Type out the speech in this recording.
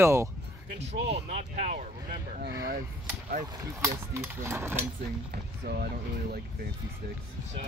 Control, not power, remember. I don't know, I have PTSD from fencing, so I don't really like fancy sticks. So.